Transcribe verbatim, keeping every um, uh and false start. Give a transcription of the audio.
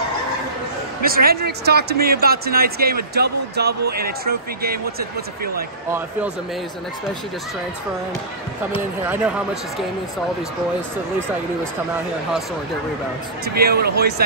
Mister Hendricks, talk to me about tonight's game, a double-double and a trophy game. What's it, what's it feel like? Oh, it feels amazing, especially just transferring, coming in here. I know how much this game means to all these boys, so the least I can do is come out here and hustle and get rebounds. To be able to hoist that